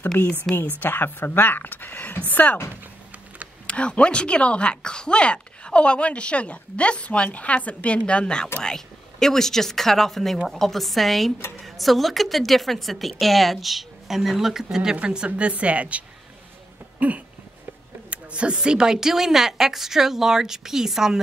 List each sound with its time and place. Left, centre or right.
0.2 s speech: left
3.6 s speech: left
8.7 s a woman's voice: centre
15.0 s a woman's voice: right
17.0 s cough: right
18.1 s a woman's voice: right